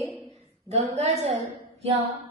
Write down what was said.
गंगा जल या।